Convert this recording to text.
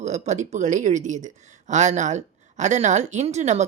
பதிப்புகளை எழுதியது. அதனால் இன்று நமக்கு.